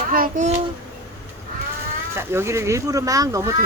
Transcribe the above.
하고, 자, 여기를 일부러 막 너무.